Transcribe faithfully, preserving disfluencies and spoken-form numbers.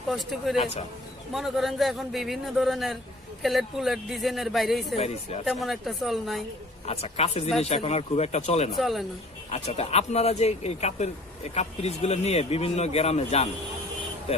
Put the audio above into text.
কষ্ট করে। আচ্ছা। মনে করেন যে এখন বিভিন্ন ধরনের প্লেট পুলেট ডিজাইনের বাইরে হইছে, বাইরেছে, আচ্ছা। তেমন একটা চল নাই। আচ্ছা, কাঁচের জিনিস এখন আর খুব একটা চলে না। চলে না। আচ্ছা, তা আপনারা যে এই কাপের কাপ পিরিচ গুলো নিয়ে বিভিন্ন গ্রামে যান, তা।